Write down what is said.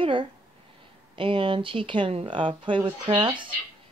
And he can play with crafts.